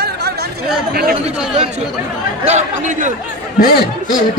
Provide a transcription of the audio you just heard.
ஏய்.